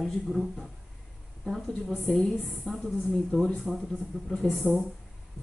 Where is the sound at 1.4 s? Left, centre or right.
Centre.